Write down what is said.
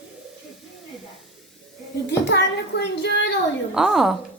İki tane koyunca öyle oluyor. Aa.